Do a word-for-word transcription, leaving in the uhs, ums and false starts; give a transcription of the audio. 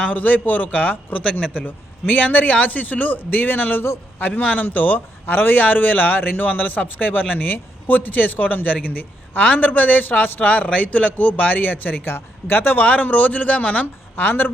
హృదయపూర్వక కృతజ్ఞతలు. మీ అందరి ఆశీస్సులు, దీవెనలు, అభిమానంతో అరవై ఆరు వేల రెండు వందల సబ్స్క్రైబర్లని పూర్తి చేసుకోవడం జరిగింది. ఆంధ్రప్రదేశ్ రాష్ట్ర రైతులకు భారీ హెచ్చరిక. గత వారం రోజులుగా మనం ఆంధ్ర